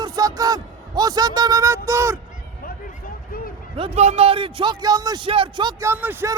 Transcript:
Sakın. O sende Mehmet dur. Rıdvan Narin çok yanlış yer. Çok yanlış yer.